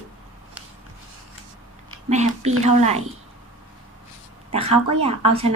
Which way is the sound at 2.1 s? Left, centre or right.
Centre.